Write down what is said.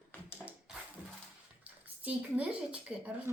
З цієї книжечки.